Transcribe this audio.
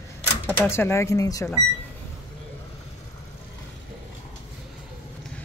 पता चला है कि नहीं चला।